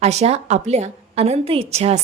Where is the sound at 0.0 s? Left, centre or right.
Right.